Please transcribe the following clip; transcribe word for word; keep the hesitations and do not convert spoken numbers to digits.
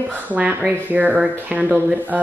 Plant right here or a candle lit up.